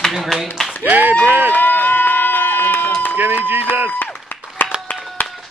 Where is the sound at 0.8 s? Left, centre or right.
Right.